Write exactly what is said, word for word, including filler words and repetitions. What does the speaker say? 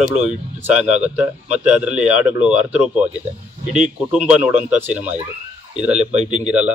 ಹಾಡುಗಳು ಸಾಂಗ್ ಆಗುತ್ತೆ ಮತ್ತು ಅದರಲ್ಲಿ ಹಾಡುಗಳು ಅರ್ಥರೂಪವಾಗಿದೆ. ಇಡೀ ಕುಟುಂಬ ನೋಡೋಂಥ ಸಿನಿಮಾ ಇದು. ಇದರಲ್ಲಿ ಫೈಟಿಂಗ್ ಇರಲ್ಲ.